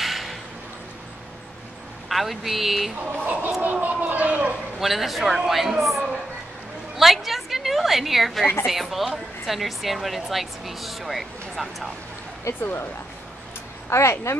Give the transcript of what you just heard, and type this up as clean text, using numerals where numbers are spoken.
I would be one of the short ones. Like Jessica Newlin here, for example, to understand what it's like to be short, because I'm tall. It's a little rough. All right, number